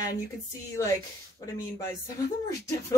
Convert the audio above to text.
And you can see like what I mean by some of them are definitely